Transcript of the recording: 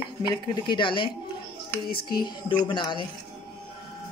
Milk की डालें, फिर इसकी डो बना लें।